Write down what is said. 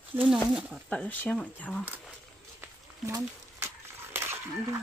Lúc nó nhỏ khỏi tự xem ở cháu. Món.